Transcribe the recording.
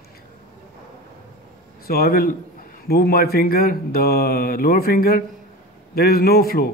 So I will move my finger, the lower finger, there is no flow.